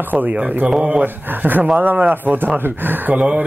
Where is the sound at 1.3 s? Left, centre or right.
Right.